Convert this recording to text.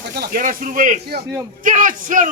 1300 रुपये, 1300.